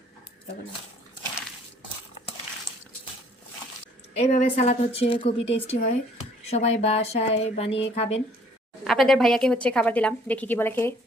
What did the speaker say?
এইভাবে সালাদ হচ্ছে খুবই টেস্টি হয়, সবাই বাসায় বানিয়ে খাবেন। আপনাদের ভাইয়াকে হচ্ছে খাবার দিলাম, দেখি কি বলে খেয়ে।